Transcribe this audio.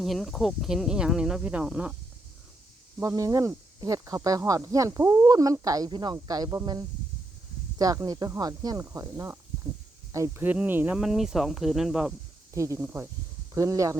หินคกหินอีหยังนี่เนาะพี่น้องเนาะ บ่มีเงินเฮ็ดเข้าไปฮอดเฮียนพูนมันไกลพี่น้องไกลบ่แม่น จากนี่ไปฮอดเฮียนข่อยเนาะ ไอ้พื้นนี่นะมันมีสองผืนนั่นบ่ที่ดินข่อยพื้นแรก